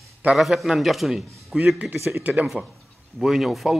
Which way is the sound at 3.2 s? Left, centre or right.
Centre.